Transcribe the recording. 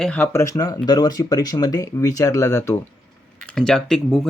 हा प्रश्न दरवर्षी परीक्षेमध्ये विचारला जातो. जागतिक भूक.